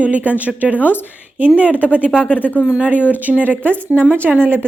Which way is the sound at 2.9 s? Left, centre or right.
Left.